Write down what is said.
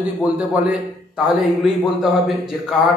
যদি বলতে বলে তাহলে এগুলোই বলতে হবে যে কার।